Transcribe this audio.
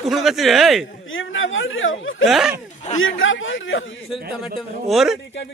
कौन बच रहे है? ना बोल रहे हो? हैं? ना बोल रहे हो? और?